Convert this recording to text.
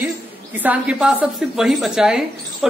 किसान के पास अब सिर्फ वही बचा है। और